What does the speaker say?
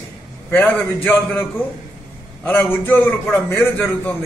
పేద విద్యార్థులకు అలా ఉద్యోగులకు కూడా మేలు జరుగుతుంది.